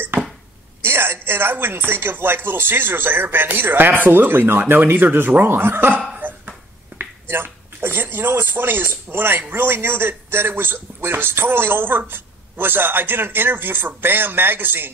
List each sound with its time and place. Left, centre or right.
0.8 s a man's voice: right
6.1 s a sound: right
7.0 s a man's voice: right